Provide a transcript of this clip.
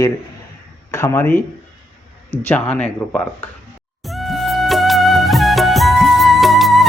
এর খামারি জাহান agro park.